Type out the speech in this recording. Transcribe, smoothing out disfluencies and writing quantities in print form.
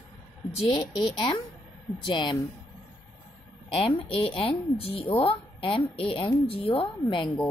JAM jam, MANGO MANGO mango.